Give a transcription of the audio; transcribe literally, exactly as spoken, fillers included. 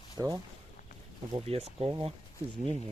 То обов'язково зніму.